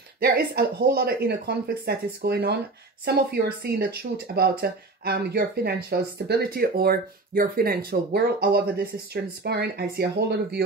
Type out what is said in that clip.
There is a whole lot of inner conflicts that is going on. Some of you are seeing the truth about your financial stability or your financial world. However this is transpiring, I see a whole lot of you.